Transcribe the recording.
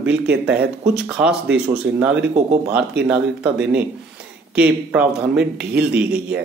Bill के तहत कुछ खास देशों से नागरिकों को भारत की नागरिकता देने के प्रावधान में ढील दी गई है।